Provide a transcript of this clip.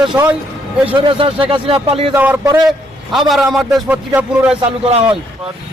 হয়। এই স্বৈরাচার শেখ হাসিনা পালিয়ে যাওয়ার পরে আবার আমার দেশ পত্রিকা পুনরায় চালু করা হয়।